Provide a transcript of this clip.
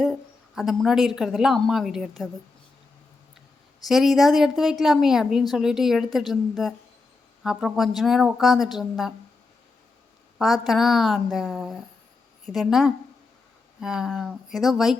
அந்த முன்னாடி இருக்கிறதெல்லாம் அம்மா வீடு எடுத்தது. சரி இதாவது எடுத்து வைக்கலாமே அப்படின்னு சொல்லிட்டு எடுத்துகிட்டு இருந்தேன். அப்புறம் கொஞ்ச நேரம் உட்காந்துட்டு இருந்தேன். பார்த்தேன்னா அந்த இது என்ன ஏதோ.